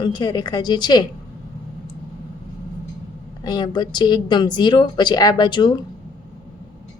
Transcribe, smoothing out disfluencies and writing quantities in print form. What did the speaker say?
સંખ્યા રેખા જે છે, અહીંયા વચ્ચે એકદમ ઝીરો, પછી આ બાજુ.